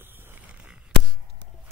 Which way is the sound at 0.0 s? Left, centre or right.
Right.